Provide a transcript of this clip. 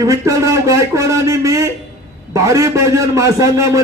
विठ्ठलराव गायकवाड आणि मी भारी बहुजन महासंघामध्ये.